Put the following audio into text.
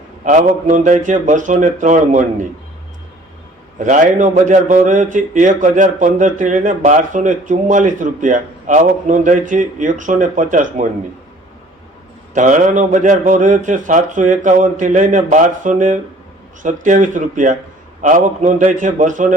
આવક નોંધાઈ છે 203 મણની. રાઈનો બજાર ભાવ રહ્યો છે 1015થી લઈને 1244 રૂપિયા. આવક નોંધાઈ છે 150 મણની. ધાણાનો બજાર ભાવ રહ્યો છે 751થી લઈને 1227 રૂપિયા. આવક નોંધાઈ છે બસો.